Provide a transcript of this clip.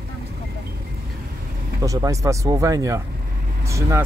Proszę Państwa, Słowenia.